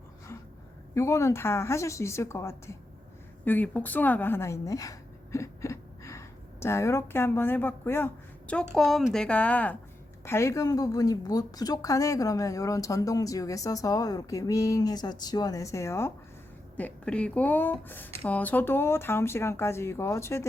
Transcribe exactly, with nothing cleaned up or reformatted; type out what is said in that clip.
요거는 다 하실 수 있을 것 같아. 여기 복숭아가 하나 있네. 자, 요렇게 한번 해봤고요. 조금 내가 밝은 부분이 부족하네 그러면 요런 전동 지우개 써서 요렇게 윙 해서 지워내세요. 네, 그리고 어, 저도 다음 시간까지 이거 최대.